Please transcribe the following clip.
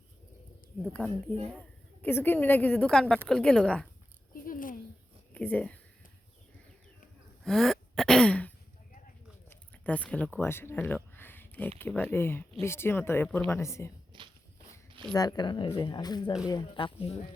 দোকান দিয়ে কিছু কিনবি না? কিছু দোকান পাট করে গেল গা। কি যে আজকে হলো কুয়াশা হলো একেবারে বৃষ্টির মতো এপর বানাইছে, যার কারণে ওই যে আগুন জ্বালিয়ে তাপ নিব।